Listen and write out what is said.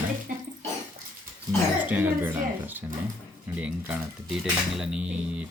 ಸುಮ್ಮನೆ ಅಷ್ಟೇ ಆಗೋದು ಬೇಡ ಅಂತ ಅಷ್ಟೇ. ನೋಡಿ ಹೆಂಗೆ ಕಾಣುತ್ತೆ, ಡೀಟೇಲಿಂಗ್ ಎಲ್ಲ ನೀಟ್.